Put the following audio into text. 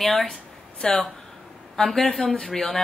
Hours. So I'm gonna film this reel now.